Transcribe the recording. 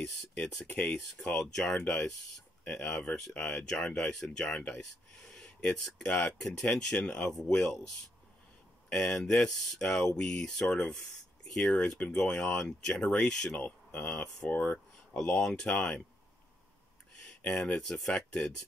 It's a case called Jarndyce versus Jarndyce and Jarndyce. It's contention of wills. And this we sort of hear has been going on generational for a long time. And it's affected.